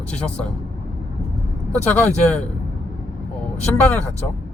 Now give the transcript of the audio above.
지셨어요. 그래서 제가 이제 신방을 갔죠.